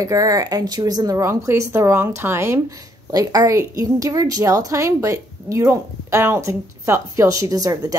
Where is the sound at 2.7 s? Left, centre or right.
Right.